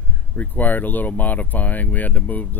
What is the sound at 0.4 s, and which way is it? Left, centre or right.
Speech, left.